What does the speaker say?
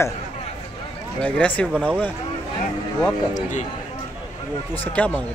Aggressive बना हुआ है वो आपका? जी। वो तो उसका क्या मांग?